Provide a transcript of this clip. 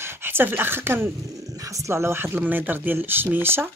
حتى في الآخر كنحصلوا على واحد المنيضر ديال الشميشه.